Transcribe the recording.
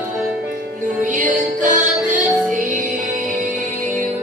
Nu-i încă târziu.